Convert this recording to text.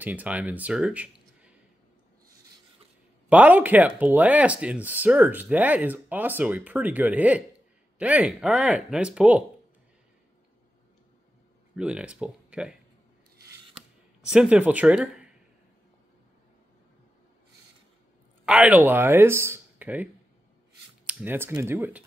Time in Surge. Bottlecap Blast in Surge. That is also a pretty good hit. Dang. All right. Nice pull. Really nice pull. Okay. Synth Infiltrator. Idolize. Okay. And that's going to do it.